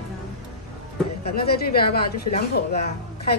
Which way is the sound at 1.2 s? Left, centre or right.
Left.